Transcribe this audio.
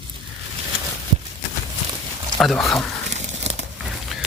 Hadi bakalım.